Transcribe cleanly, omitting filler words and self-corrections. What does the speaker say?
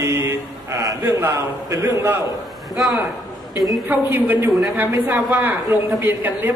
เรื่องราวเป็นเรื่องเล่า ก็เห็นเข้าคิวกันอยู่นะคะ ไม่ทราบว่าลงทะเบียนกันเรียบ